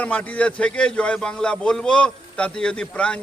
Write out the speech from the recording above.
মাটিতে থেকে জয় বাংলা বলবো, তাতে যদি প্রাণ।